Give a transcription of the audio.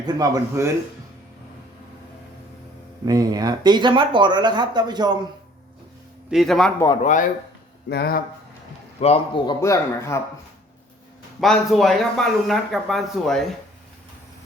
ขึ้นมาบนพื้น นี่ฮะตี smart board ไว้แล้วครับท่านผู้ชม ตี smart board ไว้นะครับ พร้อมปูกระเบื้องนะครับ บ้านสวยครับบ้านลุงนัทกับบ้านสวย